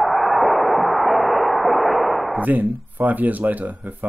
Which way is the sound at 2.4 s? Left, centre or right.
Right.